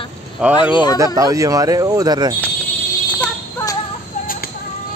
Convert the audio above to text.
और वो उधर ताऊ जी हमारे वो उधर रहे।